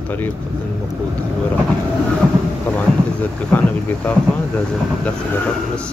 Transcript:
طريق النقود الورق. طبعا إذا دفعنا بالبطاقة لازم ندخل الرقم.